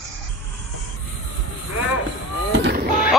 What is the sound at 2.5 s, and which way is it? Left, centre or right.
Vehicle, right.